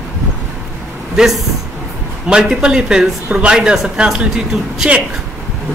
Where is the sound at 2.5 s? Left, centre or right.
Centre.